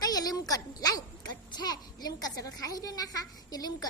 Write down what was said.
ก็อย่าลืมกดไลค์ กดแชร์ อย่าลืมกด subscribe ให้ด้วยนะคะ อย่าลืมกด